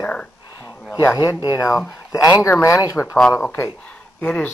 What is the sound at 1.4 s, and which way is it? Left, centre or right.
Speech, left.